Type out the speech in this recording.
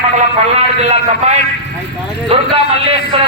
మండలం పల్నాడు జిల్లా కంబైన్ దుర్గా మల్లేశ్వర.